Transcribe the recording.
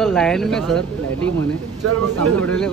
Line में sir lighting होने सामने।